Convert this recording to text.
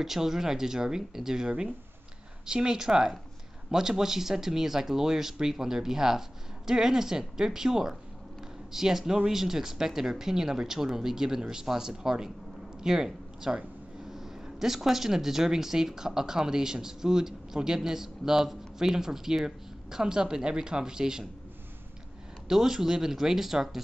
Children are deserving? She may try. Much of what she said to me is like a lawyer's brief on their behalf. They're innocent. They're pure. She has no reason to expect that her opinion of her children will be given a responsive hearing. Sorry. This question of deserving safe accommodations, food, forgiveness, love, freedom from fear, comes up in every conversation. Those who live in the greatest darkness